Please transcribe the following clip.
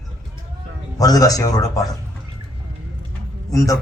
மருதகாசி அவரோட பாடல். இந்த.